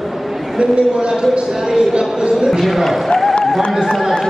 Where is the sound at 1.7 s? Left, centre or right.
Centre.